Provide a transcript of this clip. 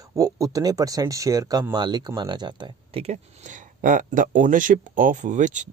वो उतने percent share का मालिक माना जाता है, ठीक है। The ownership of which